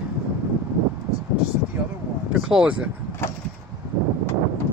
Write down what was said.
Just the other ones. To close it.